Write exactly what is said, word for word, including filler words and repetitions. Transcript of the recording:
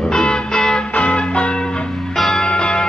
(no speech)